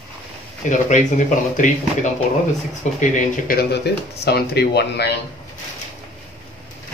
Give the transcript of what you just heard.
இதோட ப்ரைஸ் வந்து இப்போ நம்ம 350 தான் போடுறோம். இது 650 ரேஞ்சுக்கு இருந்தது 7319.